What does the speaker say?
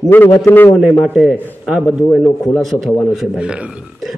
મૂળ વતનીઓને માટે આ બધું એનો ખુલાસો થવાનો છે ભાઈ.